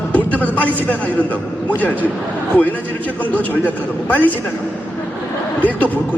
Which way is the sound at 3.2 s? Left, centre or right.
Left.